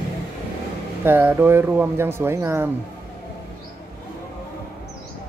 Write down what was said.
แต่โดยรวมยังสวยงาม